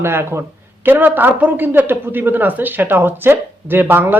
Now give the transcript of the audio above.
না এখন। কেননা তারপরও কিন্তু একটা প্রতিবেদন আছে, সেটা হচ্ছে যে বাংলা।